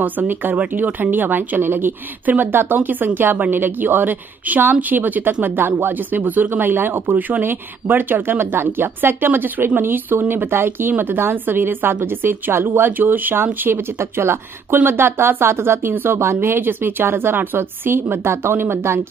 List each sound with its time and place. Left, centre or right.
0.0 s speech: right
14.7 s speech: right
15.9 s speech: right
16.2 s speech: right